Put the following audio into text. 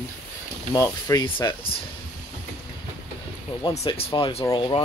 Mark III sets. But 165s are alright.